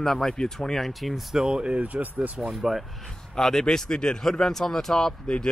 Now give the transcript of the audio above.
That might be a 2019 still is just this one, but they basically did hood vents on the top.